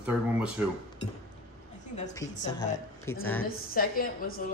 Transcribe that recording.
Third one was who? I think that's Pizza Hut. Pizza Hut. And then the second was Little.